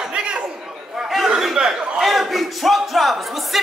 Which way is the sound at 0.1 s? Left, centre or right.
Right.